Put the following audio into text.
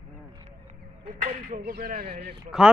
ऊपर ही सो को फेरा गया एक।